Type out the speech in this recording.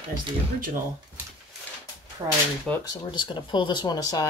as the original Priory book, so we're just going to pull this one aside.